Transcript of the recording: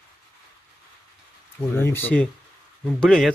Вот они все. Ну, блин, я.